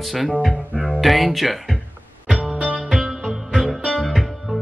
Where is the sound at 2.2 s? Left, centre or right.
Centre.